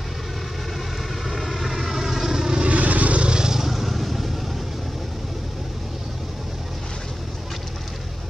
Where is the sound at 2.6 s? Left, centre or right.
Right.